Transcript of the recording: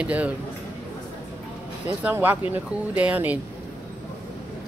And since I'm walking to cool down and